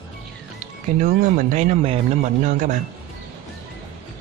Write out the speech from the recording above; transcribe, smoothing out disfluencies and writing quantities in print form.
Cái nướng mình thấy nó mềm, nó mịn hơn các bạn.